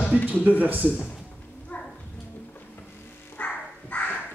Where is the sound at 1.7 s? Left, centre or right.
Left.